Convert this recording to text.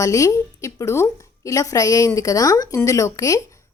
ఇప్పుడు ఇలా ఫ్రై అయింది కదా, ఇందులోకి